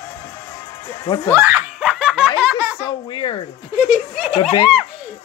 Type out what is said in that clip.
What the? Why is this so weird? The baby.